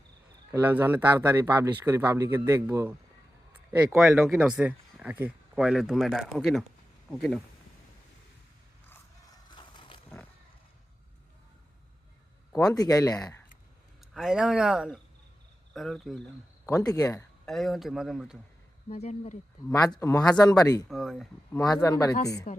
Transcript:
বললাম যখন তাড়াতাড়ি পাবলিশ করি, পাবলিকে দেখবো। এই কয়েলটাও কিনা হচ্ছে আকি কয়েলের তুমি এটা ও কিনো, ও কিনো। কোন থেকে আইলে? আইলাম। কোন থেকে? মহাজন বাড়ি। মহাজন বাড়িতে।